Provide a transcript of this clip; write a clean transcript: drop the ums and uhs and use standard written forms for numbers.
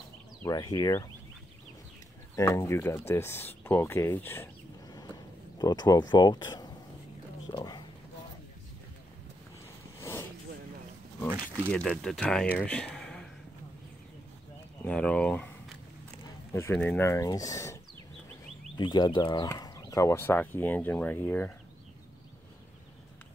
Right here, and you got this 12 gauge or 12 volt. So I want you to get the tires. That all is really nice. You got the Kawasaki engine right here.